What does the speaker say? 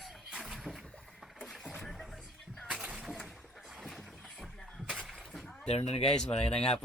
Afternoon, guys, magandang hapon.